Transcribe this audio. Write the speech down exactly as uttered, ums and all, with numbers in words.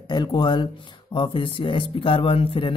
Alcohol और फिर S P carbon, फिर।